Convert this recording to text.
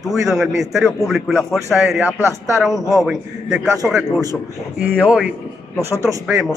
En el Ministerio Público y la Fuerza Aérea aplastar a un joven de escasos recursos. Y hoy nosotros vemos.